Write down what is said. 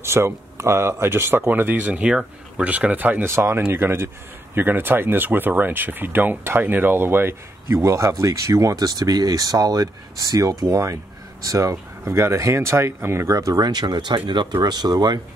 So I just stuck one of these in here. We're just going to tighten this on, and you're going to tighten this with a wrench. If you don't tighten it all the way, you will have leaks. You want this to be a solid sealed line. So I've got it hand tight. I'm going to grab the wrench. I'm going to tighten it up the rest of the way.